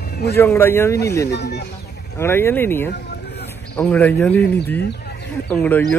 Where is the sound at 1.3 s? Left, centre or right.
Left.